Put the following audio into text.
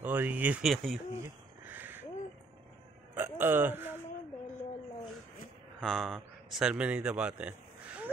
और ये भी आई हुई है। हाँ, सर में नहीं दबाते हैं।